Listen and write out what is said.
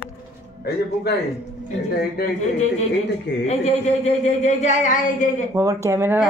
এই যে বুকাই, এটা এটা এটা এটা কে? এই যে এই যে এই যে এই যে এই যে এই যে। বাবার ক্যামেরা।